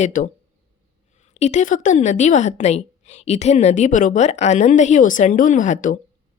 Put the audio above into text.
देतो. इथे फक्त नदी वाहत नाही, इथे नदीबरोबर आनंदही ओसंडून वाहतो.